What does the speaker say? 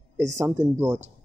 It's something broad.